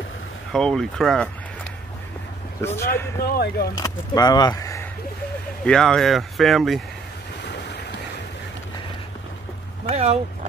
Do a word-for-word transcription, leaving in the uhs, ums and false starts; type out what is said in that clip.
Holy crap. So now you know I gone. Bye bye. We out here, family. Mấy ông.